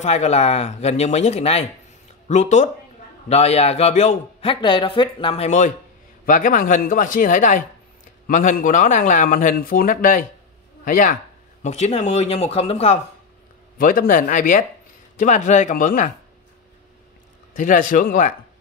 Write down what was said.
Wifi gọi là gần như mới nhất hiện nay. Bluetooth, rồi GPU HD Graphics 520. Và cái màn hình các bạn sẽ thấy đây, màn hình của nó đang là màn hình Full HD, thấy chưa? 1920 x 1080 với tấm nền IPS. Chúng ta rê cảm ứng nè, thấy rê sướng các bạn.